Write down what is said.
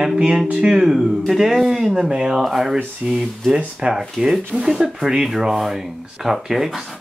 Champion 2. Today in the mail I received this package. Look at the pretty drawings. Cupcakes.